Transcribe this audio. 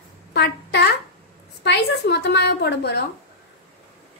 பட்டை, ஸ்பைசஸ் மொத்தமாகவே போட போகிறோம்.